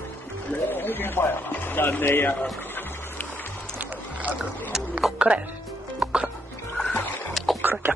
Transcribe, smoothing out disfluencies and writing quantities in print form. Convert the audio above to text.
こっからやで。こっから。こっから逆。